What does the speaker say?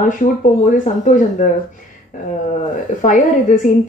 Shoot போகும்போது சந்தோஷ் அந்த fire இது சீன்.